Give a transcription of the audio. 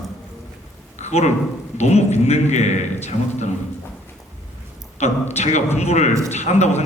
그거를 너무 믿는 게 잘못됐다는 거예요. 그러니까 자기가 공부를 잘한다고.